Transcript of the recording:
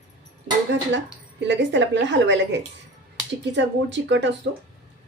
गूळ घातला की लगेच त्याला आपल्याला हलवायला घ्यायचं. चिक्कीचा गूळ चिकट असतो.